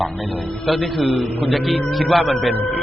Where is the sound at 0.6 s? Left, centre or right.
Centre.